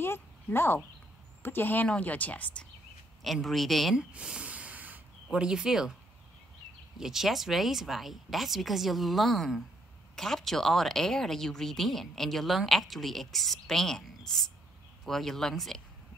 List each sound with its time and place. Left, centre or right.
0.0 s a woman's voice: left
3.3 s a woman's voice: centre
3.9 s a sound: centre
5.3 s speech: centre
7.0 s a woman's voice: centre